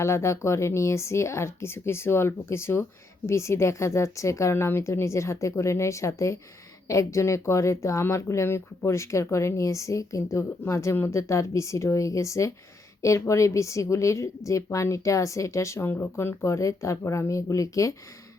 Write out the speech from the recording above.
আলাদা করে নিয়েছি। আর কিছু কিছু অল্প কিছু বিচি দেখা যাচ্ছে, কারণ আমি তো নিজের হাতে করে নেই, সাথে একজনে করে। তো আমারগুলি আমি খুব পরিষ্কার করে নিয়েছি, কিন্তু মাঝে মধ্যে তার বিচি রয়ে গেছে। এরপরে বিচিগুলির যে পানিটা আছে এটা সংরক্ষণ করে তারপর আমি এগুলিকে